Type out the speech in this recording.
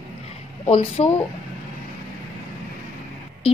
Also,